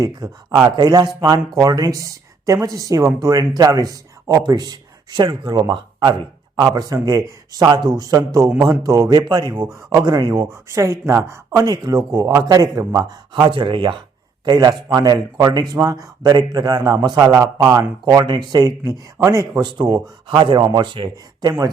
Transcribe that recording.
આ કૈલાસ પાન cold drinks તેમજ Shivam tour and travels office શરૂ કરવામાં આવી. આ પ્રસંગે સાધુ, સંતો, મહંતો, વેપારીઓ, અગ્રણીઓ સહિતના અનેક લોકો આ કાર્યક્રમમાં હાજર રહ્યા. કૈલાસ પાન એન્ડ કોલ્ડ ડ્રિંક્સમાં દરેક પ્રકારના મસાલા પાન, કોલ્ડ ડ્રિંક્સ સહિતની અનેક વસ્તુઓ હાજરમાં મળશે તેમજ.